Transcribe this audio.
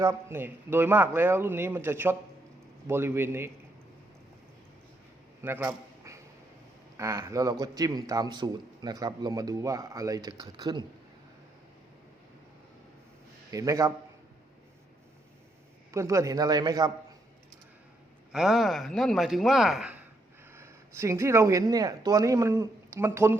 ครับนี่โดยมากแล้วรุ่นนี้มันจะช็อตบริเวณนี้ นะครับ แล้วเราก็จิ้มตามสูตรนะครับ เรามาดูว่าอะไรจะเกิดขึ้น เห็นไหมครับ เพื่อนๆเห็นอะไรไหมครับ นั่นหมายถึงว่า สิ่งที่เราเห็นเนี่ย ตัวนี้มันทน